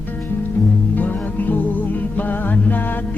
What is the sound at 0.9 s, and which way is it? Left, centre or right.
Music, left.